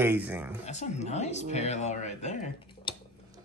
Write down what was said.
That's a nice parallel right there.